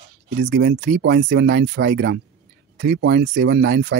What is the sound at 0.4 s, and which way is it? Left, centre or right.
Speech, right.